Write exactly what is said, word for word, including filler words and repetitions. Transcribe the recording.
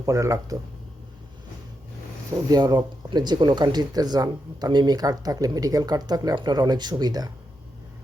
উপরে লাগতো। সৌদি আরব, আপনি যে কোনো কান্ট্রিতে যান, তামিমি কার্ড থাকলে, মেডিকেল কার্ড থাকলে আপনার অনেক সুবিধা।